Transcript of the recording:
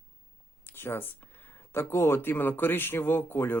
Сейчас. Такого от именно коричневого кольору.